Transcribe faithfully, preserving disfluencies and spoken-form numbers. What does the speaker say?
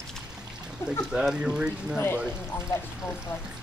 I think it's out of your reach now, You can put it buddy. in, on vegetables for like.